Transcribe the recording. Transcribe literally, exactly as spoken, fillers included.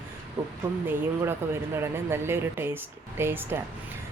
ഉപ്പും നെയ്യും കൂടെ ഒക്കെ വരുന്ന ഉടനെ നല്ലൊരു ടേസ്റ്റ് ടേസ്റ്റാണ്.